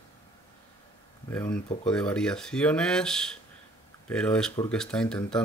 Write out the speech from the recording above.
Veo un poco de variaciones, pero es porque está intentando.